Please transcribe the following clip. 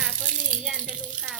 คนนี้ย้านแต่ลูกค้า